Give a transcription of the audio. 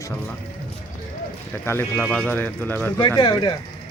মাশাআল্লাহ। এটা কালীখোলা বাজারের দুলাভাইয়ের দোকান।